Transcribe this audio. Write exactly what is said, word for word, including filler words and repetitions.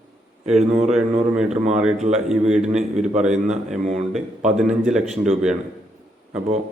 എഴുന്നൂറ് എണ്ണൂറ് മീറ്റർ മാറിയിട്ടുള്ള ഈ വീടിന് ഇവർ പറയുന്ന എമൗണ്ട് പതിനഞ്ച് ലക്ഷം രൂപയാണ്. അപ്പോൾ.